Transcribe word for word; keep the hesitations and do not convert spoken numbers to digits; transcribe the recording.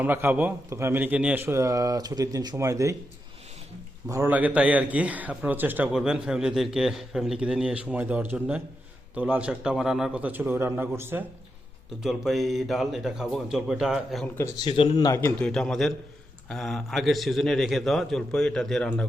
আমরা খাবো। তো ফ্যামিলিকে নিয়ে ছুটির দিন সময় দেই, ভালো লাগে তাই আর কি। আপনারাও চেষ্টা করবেন ফ্যামিলিদেরকে ফ্যামিলিকে নিয়ে সময় দেওয়ার জন্য। তো লাল শাকটা আমার রান্নার কথা ছিল, ওই রান্না করছে। তো জলপাই ডাল এটা খাবো। জলপাইটা এখনকার সিজন না, কিন্তু এটা আমাদের আগের সিজনে রেখে দেওয়া জলপাই, এটা দিয়ে রান্না।